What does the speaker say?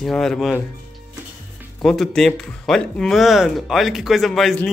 Senhora, mano. Quanto tempo. Olha, mano, olha que coisa mais linda.